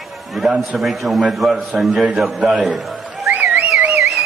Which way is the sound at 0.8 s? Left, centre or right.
Centre.